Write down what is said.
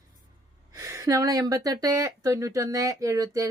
നമ്മൾ 88 91 77.